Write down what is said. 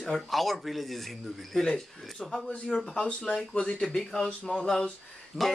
Our village is Hindu village. Village. So how was your house like? Was it a big house, small house? No.